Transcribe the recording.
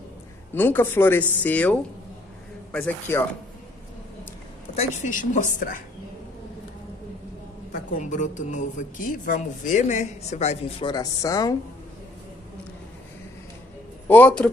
Nunca floresceu, mas aqui, ó. Tá até difícil de mostrar. Tá com um broto novo aqui, vamos ver, né? Se vai vir floração. Outro